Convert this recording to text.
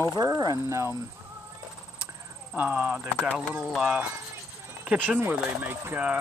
Over, and they've got a little kitchen where they make